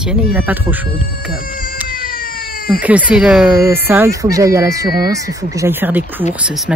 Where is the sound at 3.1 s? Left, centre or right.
Centre.